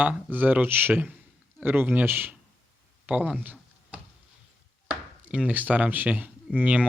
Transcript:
A03, również Poland. Innych staram się nie.